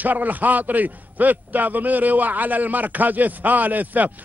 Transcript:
الخاطري في التضمير وعلى المركز الثالث.